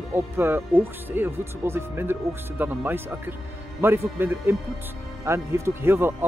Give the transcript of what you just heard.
Op oogst. Een voedselbos heeft minder oogst dan een maisakker, maar heeft ook minder input en heeft ook heel veel